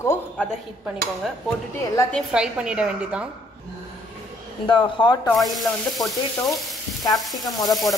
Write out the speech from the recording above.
அதை ஹீட் பண்ணிக்கோங்க. போட்டுட்டு எல்லாத்தையும் ஃப்ரை பண்ணிட வேண்டியதான். இந்த ஹாட் ஆயிலில் வந்து பொட்டேட்டோ, கேப்சிகம் மொதல் போட.